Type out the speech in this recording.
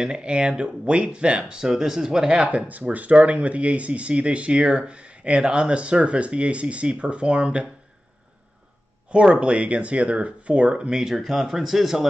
And weight them. So this is what happens. We're starting with the ACC this year, and on the surface, the ACC performed horribly against the other four major conferences.